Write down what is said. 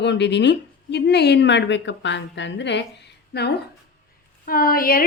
ತಗೊಂಡಿದ್ದೀನಿ. ಇದನ್ನ ಏನು ಮಾಡಬೇಕಪ್ಪ ಅಂತಂದರೆ ನಾವು ಎರಡು.